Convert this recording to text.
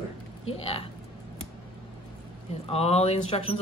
Yeah. And all the instructions